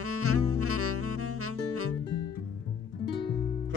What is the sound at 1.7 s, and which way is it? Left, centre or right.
Music, right.